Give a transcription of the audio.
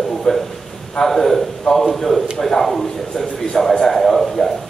部分，它的高度就会大不如前，甚至比小白菜还要低啊。